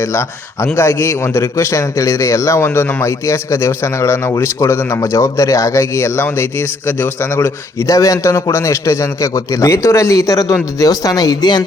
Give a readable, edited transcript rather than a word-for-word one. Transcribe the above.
ಇಲ್ಲ. ಹಂಗಾಗಿ ಒಂದು ರಿಕ್ವೆಸ್ಟ್ ಏನಂತ ಹೇಳಿದ್ರೆ, ಎಲ್ಲ ಒಂದು ನಮ್ಮ ಐತಿಹಾಸಿಕ ದೇವಸ್ಥಾನಗಳನ್ನು ಉಳಿಸ್ಕೊಳ್ಳೋದು ನಮ್ಮ ಜವಾಬ್ದಾರಿ. ಹಾಗಾಗಿ ಎಲ್ಲ ಒಂದು ಐತಿಹಾಸಿಕ ದೇವಸ್ಥಾನಗಳು ಇದಾವೆ ಅಂತಾನೂ ಕೂಡ ಎಷ್ಟೋ ಜನಕ್ಕೆ ಗೊತ್ತಿಲ್ಲ. ಬೇತೂರಲ್ಲಿ ಈ ತರದ್ದು ಒಂದು ದೇವಸ್ಥಾನ ಇದೆ ಅಂತ.